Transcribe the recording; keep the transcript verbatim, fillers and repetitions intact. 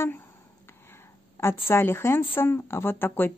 От Sally Hansen. Вот такой.